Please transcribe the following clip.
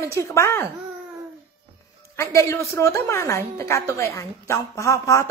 មិនឈឺក្បាលអញដេកលក់ស្រួលទៅបានហើយទៅការទុកអីអញចង់ប្រហោះប្រហោះ។